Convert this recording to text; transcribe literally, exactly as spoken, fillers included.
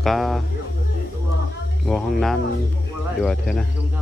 Cá ngô hông nan đùa thế này.